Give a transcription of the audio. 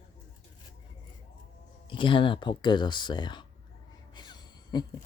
이게 하나 벗겨졌어요.